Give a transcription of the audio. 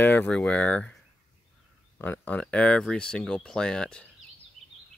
Everywhere, on every single plant.